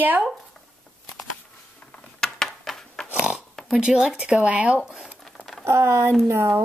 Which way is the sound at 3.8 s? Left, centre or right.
Centre.